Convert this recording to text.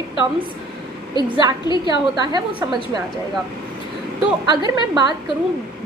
Terms exactly क्या होता है वो समझ में आ जाएगा। तो अगर मैं बात करूं